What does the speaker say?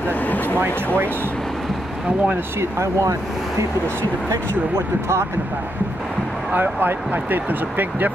It's my choice. I want people to see the picture of what they're talking about. I think there's a big difference.